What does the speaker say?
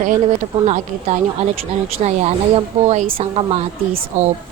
Anyway, ito po nakikita nyo, anach-anach na yan. Ayan po ay isang kamatis. Opo.